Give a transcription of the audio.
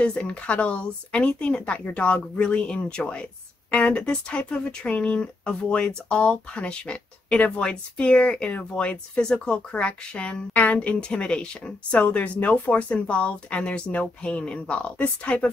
And cuddles, anything that your dog really enjoys. And this type of a training avoids all punishment. It avoids fear, it avoids physical correction and intimidation. So there's no force involved and there's no pain involved. This type of